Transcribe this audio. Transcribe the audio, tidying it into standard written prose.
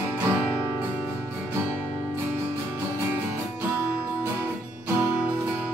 (no speech)